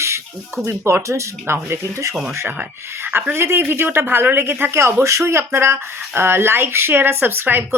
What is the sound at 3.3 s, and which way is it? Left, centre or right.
Speech, right.